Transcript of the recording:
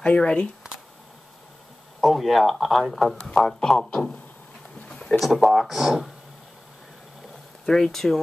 Are you ready? Oh yeah, I'm pumped. It's the box. 3, 2,